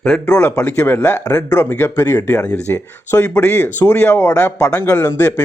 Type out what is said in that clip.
ரெட்ரோவில் பழிக்கவே இல்லை. ரெட்ரோ மிகப்பெரிய வெற்றி அடைஞ்சிருச்சு. ஸோ இப்படி சூர்யாவோட படங்கள் வந்து.